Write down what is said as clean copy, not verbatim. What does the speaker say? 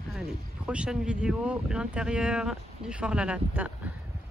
Allez, prochaine vidéo, l'intérieur du Fort Lalatte.